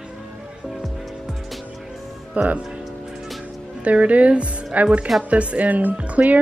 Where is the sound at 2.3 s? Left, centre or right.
Right.